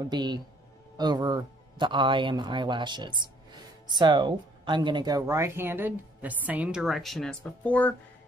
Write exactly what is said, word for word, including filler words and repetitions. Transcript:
Would be over the eye and the eyelashes. So I'm gonna go right-handed, the same direction as before.